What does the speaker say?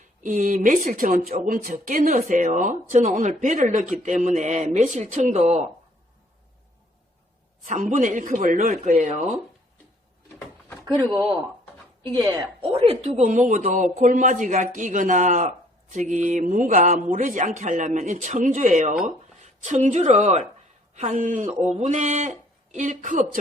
이 매실청은 조금 적게 넣으세요. 저는 오늘 배를 넣었기 때문에 매실청도 3분의 1컵을 넣을 거예요. 그리고 이게 오래 두고 먹어도 골마지가 끼거나 무가 무르지 않게 하려면 이 청주예요. 청주를 한 5분의 1컵.